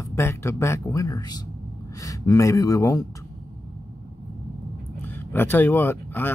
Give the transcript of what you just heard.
Back-to-back winners. Maybe we won't. But I tell you what, I